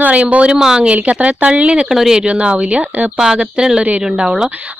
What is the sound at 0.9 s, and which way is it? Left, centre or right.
Speech, right.